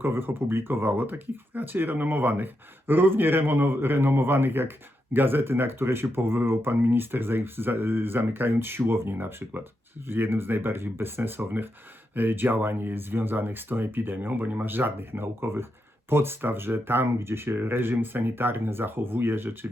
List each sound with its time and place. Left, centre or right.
0.0 s speech: right